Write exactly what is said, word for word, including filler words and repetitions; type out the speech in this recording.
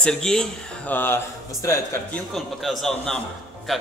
Сергей э, выстраивает картинку, он показал нам, как